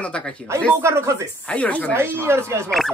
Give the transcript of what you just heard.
の高弘です。はい、ボーカルのカズです。はい、よろしくお願いします。はい、よろしくお願いします。